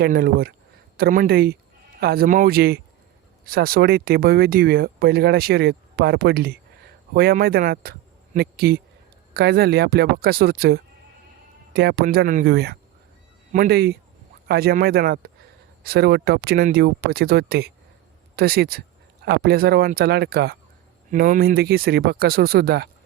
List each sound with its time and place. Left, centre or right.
0.0 s speech: right